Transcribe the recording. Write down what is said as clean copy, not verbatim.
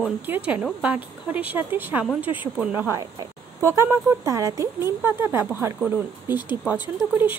কোণটিও যেন বাকি ঘরের সাথে সামঞ্জস্যপূর্ণ হয়। পোকামাকড় তাড়াতে নিম পাতা ব্যবহার করুন। বৃষ্টি পছন্দ করে।